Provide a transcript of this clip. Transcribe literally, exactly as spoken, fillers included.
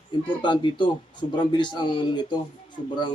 Importante ito. Sobrang bilis ang ano nito. Sobrang